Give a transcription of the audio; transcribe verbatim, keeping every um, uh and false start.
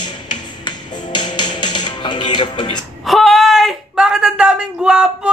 Ang hirap mag-isip. Hoy! Bakit ang daming gwapo?